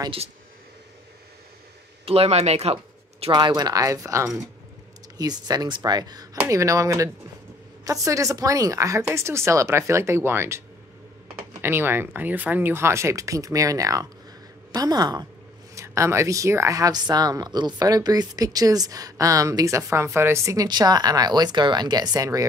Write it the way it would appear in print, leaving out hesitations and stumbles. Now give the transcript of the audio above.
I just blow my makeup dry when I've used setting spray. I don't even know I'm gonna... That's so disappointing. I hope they still sell it, but I feel like they won't. Anyway, I need to find a new heart-shaped pink mirror now. Bummer. Over here, I have some little photo booth pictures. These are from Photo Signature, and I always go and get Sanrio.